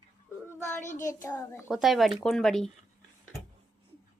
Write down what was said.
বাড়ি যেতে হবে। কোথায় বাড়ি? কোন বাড়ি?